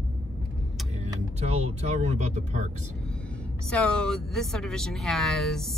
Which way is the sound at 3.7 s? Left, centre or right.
Centre.